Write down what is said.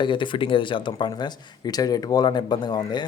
అయితే ఫిట్టింగ్ అయితే చేద్దాం పాండి ఫ్రెండ్స్. ఇటు సైడ్ ఎటు పోవాలని ఇబ్బందిగా ఉంది.